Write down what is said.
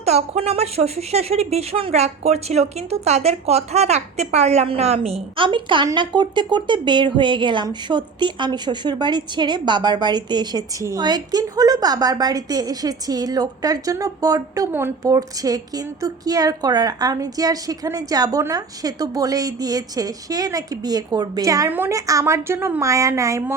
তখন আমার শ্বশুর শাশুড়ি ভীষণ রাগ করছিল, কিন্তু তাদের কথা রাখতে পারলাম না। আমি কান্না করতে করতে বের হয়ে গেলাম। সত্যি আমি শ্বশুর বাড়ি ছেড়ে বাবার বাড়িতে এসেছি। কয়েকদিন হলো বাবার বাড়িতে এসেছি। লোকটার জন্য বড্ড মন পড়ছে, কিন্তু কি আর করার, আমি যে আর সেখানে যাব না সে তো বলেই দিয়েছে, সে নাকি বিয়ে করবে। যার মনে আমার জন্য মায়া নাই।